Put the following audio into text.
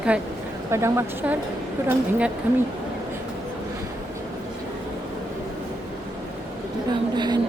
Kat Padang Mahsyar, korang ingat kami. Mudah-mudahan.